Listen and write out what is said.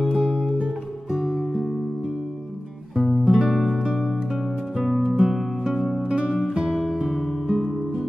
(no speech)